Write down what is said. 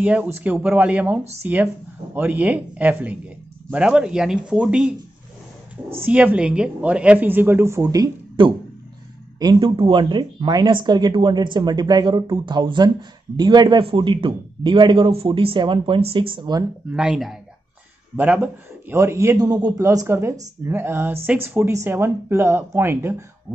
है उसके ऊपर वाली अमाउंट CF और ये F लेंगे, बराबर, यानी 40 CF लेंगे और F is equal to 42 into 200 minus करके 200 से मल्टीप्लाई करो 2000 divide by 42 divide करो 47.619 आएगा, बराबर। और ये दोनों को प्लस कर दे 647.